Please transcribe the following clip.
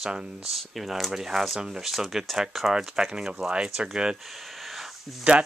Suns, even though everybody has them, they're still good tech cards. Beckoning of Lights are good. That